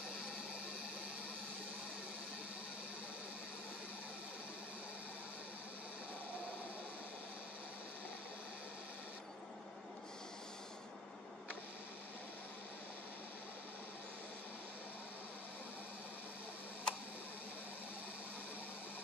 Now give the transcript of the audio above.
(no speech)